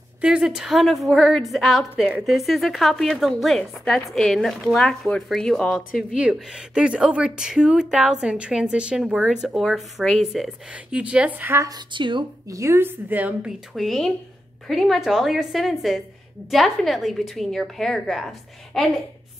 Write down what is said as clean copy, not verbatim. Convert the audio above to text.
There's a ton of words out there. This is a copy of the list that's in Blackboard for you all to view. There's over 2,000 transition words or phrases. You just have to use them between pretty much all your sentences, definitely between your paragraphs. And